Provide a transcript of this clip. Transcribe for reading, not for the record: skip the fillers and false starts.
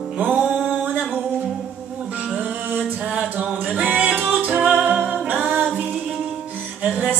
Mon amour, je t'attendrai toute ma vie.